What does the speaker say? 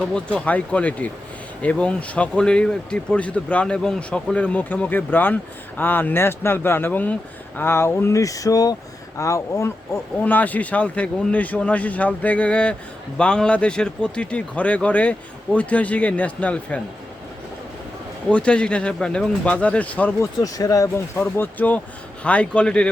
সর্বোচ্চ হাই কোয়ালিটির এবং সকলেরই একটি পরিচিত ব্র্যান্ড এবং সকলের মুখে মুখে brand, national brand. এবং 1979 সাল থেকে, 1979 সাল থেকে বাংলাদেশের প্রতিটি ঘরে ঘরে ঐতিহাসিক এই ন্যাশনাল ফ্যান, ঐতিহাসিক ন্যাশনাল ব্র্যান্ড এবং বাজারের সর্বোচ্চ সেরা এবং সর্বোচ্চ হাই কোয়ালিটির।